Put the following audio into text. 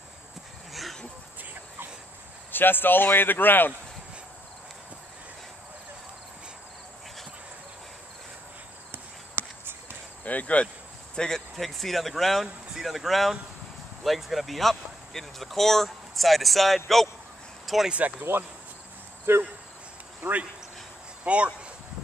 Chest all the way to the ground. Very good. Take a seat on the ground, seat on the ground. Legs gonna be up, get into the core, side to side, go. 20 seconds. 1, 2, 3, 4.